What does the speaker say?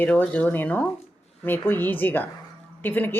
ఈరోజు నేను మీకు ఈజీగా టిఫిన్కి.